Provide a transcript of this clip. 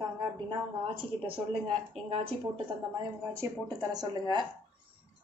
அப்படின்னா உங்கள் ஆச்சிக்கிட்ட சொல்லுங்கள், எங்கள் ஆச்சி போட்டு தந்த மாதிரி உங்கள் ஆச்சியை போட்டு தர சொல்லுங்கள்.